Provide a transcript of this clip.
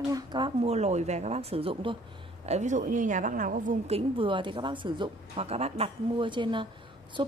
Các bác mua lồi về các bác sử dụng thôi. Đấy, ví dụ như nhà bác nào có vuông kính vừa thì các bác sử dụng, hoặc các bác đặt mua trên.